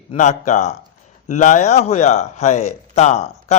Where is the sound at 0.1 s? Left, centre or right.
Left.